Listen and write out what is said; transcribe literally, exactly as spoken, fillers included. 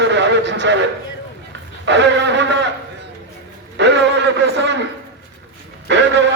ఆలోచించాలి. అదే కాకుండా పేదవాళ్ళ కోసం పేదవాళ్ళ.